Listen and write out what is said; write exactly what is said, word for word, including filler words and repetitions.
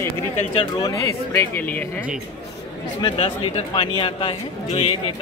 Agriculture drone है, spray के लिए है। जी। इसमें दस लीटर पानी आता है जो एक एकड़।